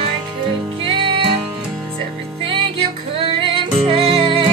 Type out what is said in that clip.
I could give is everything you couldn't take.